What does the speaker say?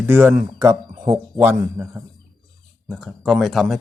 เดือนกับ 6 วันนะครับ ก็ไม่ทำให้